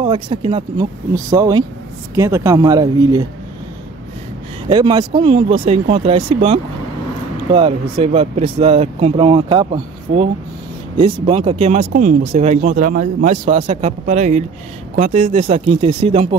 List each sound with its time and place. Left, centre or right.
0.0 s speech: centre
4.6 s speech: centre